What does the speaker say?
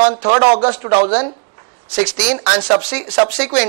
On 3rd August 2016 and subsequently.